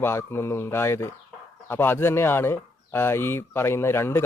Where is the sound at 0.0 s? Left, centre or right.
Left.